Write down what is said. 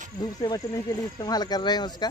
धूप से बचने के लिए इस्तेमाल कर रहे हैं उसका।